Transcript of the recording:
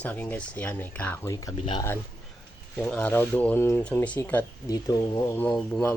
Sa akin guys, yan may kahoy, kabilaan. Yung araw doon sumisikat, dito.